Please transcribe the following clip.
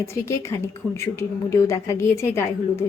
নেত্রীকে খানিক খুনসুটির মুডেও দেখা গিয়েছে গায়ে হলুদের।